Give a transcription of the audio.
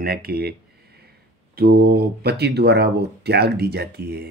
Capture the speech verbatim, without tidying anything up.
के, तो पति द्वारा वो त्याग दी जाती है।